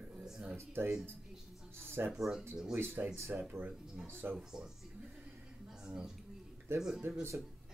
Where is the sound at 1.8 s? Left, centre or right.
Right.